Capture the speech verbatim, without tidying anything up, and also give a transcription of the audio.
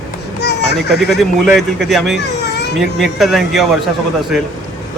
आणि कधी कधी मुलं येतील, कधी आम्ही मी मी एकटा जाईन किंवा वर्षासोबत असेल.